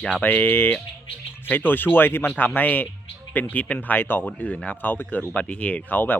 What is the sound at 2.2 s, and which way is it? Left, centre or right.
Speech, left.